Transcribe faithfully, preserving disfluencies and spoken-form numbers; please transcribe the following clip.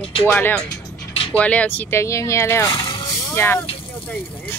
กลัวแล้ว กลัวแล้วฉีแตกเงี้ยๆแล้ว ยาน